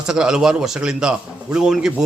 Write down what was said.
ಶಾಸಕರ ಹಲವಾರು ವರ್ಷಗಳಿಂದ ಉಳುವವನಿಗೆ ಭೂಮಿ.